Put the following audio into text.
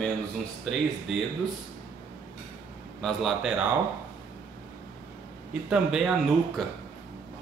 Menos uns 3 dedos nas lateral e também a nuca.